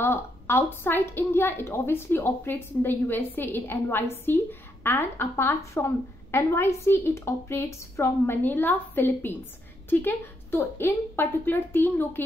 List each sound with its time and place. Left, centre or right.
0.0 s a woman's voice: left